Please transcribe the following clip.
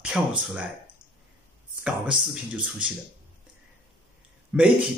跳出来搞个视频就出去的。媒体。